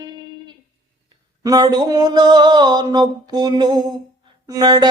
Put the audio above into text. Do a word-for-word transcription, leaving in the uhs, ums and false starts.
నడుములో నొప్పులు నడ.